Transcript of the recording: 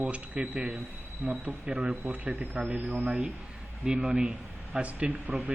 పోస్ట్కి అయితే మొత్తం 20 పోస్టులు అయితే ఖాళీలుగా ఉన్నాయి. దీనిలోని అసిస్టెంట్ ప్రొఫెసర్.